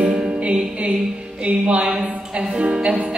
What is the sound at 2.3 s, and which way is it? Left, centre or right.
Music, right.